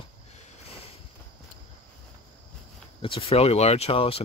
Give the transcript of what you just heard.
It's a fairly large house.